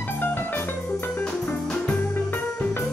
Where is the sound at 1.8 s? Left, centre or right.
Left.